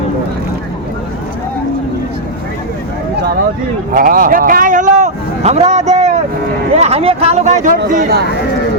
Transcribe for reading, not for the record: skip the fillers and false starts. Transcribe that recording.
হ্যাঁ। গাই হলো আমরা আমি কালো গাই ধরছি।